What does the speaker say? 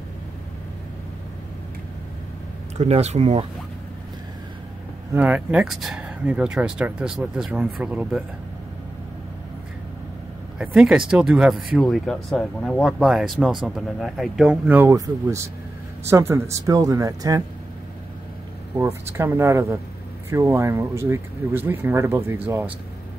Couldn't ask for more. All right, next, maybe I'll try to start this, let this run for a little bit. I think I still do have a fuel leak outside. When I walk by, I smell something, and I don't know if it was something that spilled in that tent or if it's coming out of the fuel line where it was leaking right above the exhaust.